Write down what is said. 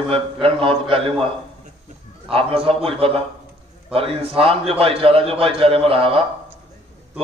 मैं कहना हो तो कह लूंगा, आपने सब कुछ पता, पर इंसान जो भाईचारा, जो भाईचारे में रहेगा।